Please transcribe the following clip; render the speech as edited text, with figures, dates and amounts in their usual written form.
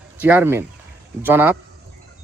Chairman জনাব।